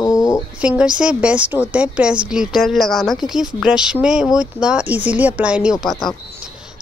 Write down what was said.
तो फिंगर से बेस्ट होता है प्रेस ग्लिटर लगाना, क्योंकि ब्रश में वो इतना इजीली अप्लाई नहीं हो पाता।